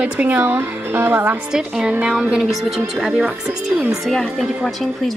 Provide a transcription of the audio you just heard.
It's Springel while it lasted, and now I'm going to be switching to Abirock 16. So yeah, thank you for watching. Please